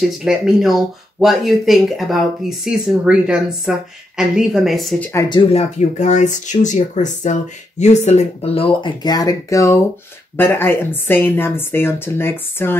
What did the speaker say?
Let me know what you think about the season readings and leave a message. I do love you guys. Choose your crystal. Use the link below. I gotta go. But I am saying namaste until next time.